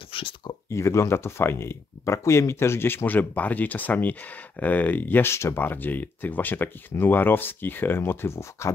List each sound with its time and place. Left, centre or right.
0.7 s speech: left
5.3 s speech: left
5.6 s speech: left